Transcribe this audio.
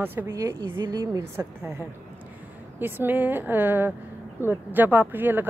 से भी ये इजीली मिल सकता है। इसमें जब आप ये लगा।